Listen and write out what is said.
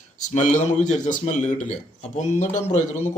Smell നമ്മൾ വിചാരിച്ച smell കിട്ടില്ല. അപ്പോൾ ഒന്ന് ടെമ്പറേച്ചർ ഒന്ന്.